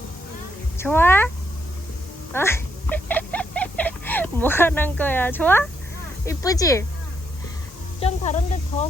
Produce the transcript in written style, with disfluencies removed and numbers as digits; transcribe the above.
좋아? 아, 뭐 하는 거야? 좋아? 이쁘지? 좀 다른 데 더.